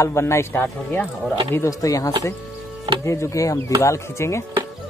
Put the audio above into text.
बनना स्टार्ट हो गया। और अभी दोस्तों यहाँ से सीधे जो कि हम दीवार खींचेंगे।